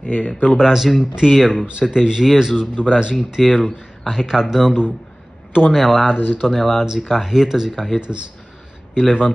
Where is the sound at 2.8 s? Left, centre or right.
Left.